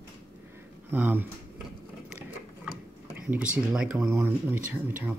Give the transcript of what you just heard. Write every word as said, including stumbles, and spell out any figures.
Um, and you can see the light going on. Let me turn, let me turn off.